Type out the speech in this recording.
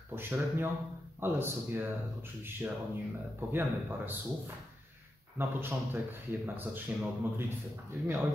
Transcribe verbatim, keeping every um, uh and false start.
Pośrednio, ale sobie oczywiście o nim powiemy parę słów. Na początek jednak zaczniemy od modlitwy. W imię Ojca.